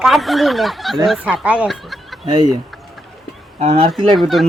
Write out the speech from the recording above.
কাটলি না, সে ছাতা গেছে। এই যে। এখন আর কি লাগবে তোর?